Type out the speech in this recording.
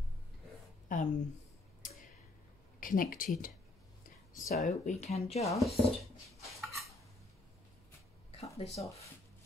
connected. So we can just cut this off.